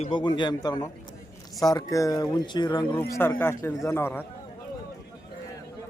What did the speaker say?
बघून घ्या मित्रांनो, सारखं उंची, रंगरूप सारखं असलेले जनावर आहेत.